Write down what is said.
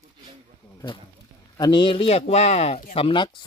ครับ อันนี้เรียกว่าสำนัก